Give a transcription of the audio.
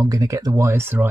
I'm going to get the wires the right